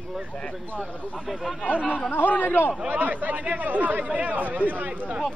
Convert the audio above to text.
Nahoru někdo, nahoru někdo!